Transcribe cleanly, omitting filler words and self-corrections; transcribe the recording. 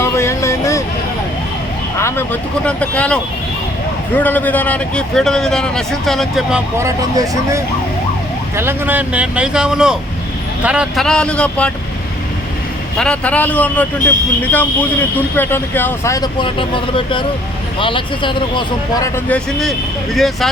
40 ఏళ్ళైంది. ఆమె బతుకున్నంత కాలం ఫ్యూడల్ విధానానికి, ఫ్యూడల్ విధానం నశించాలని చెప్పి ఆమె పోరాటం చేసింది. తెలంగాణ నైజాములో తరతరాలుగా ఉన్నటువంటి నిజాం బూజుని దులిపేయటానికి ఆమె సాయుధ పోరాటం మొదలుపెట్టారు. ఆ లక్ష్య సాధన కోసం పోరాటం చేసింది, విజయం.